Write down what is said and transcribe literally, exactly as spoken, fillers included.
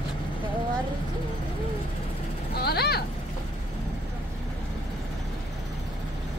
آره.